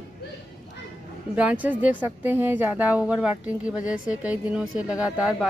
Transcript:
Branches देख सकते हैं, ज़्यादा ओवर वाटरिंग की वजह से कई दिनों से लगातार।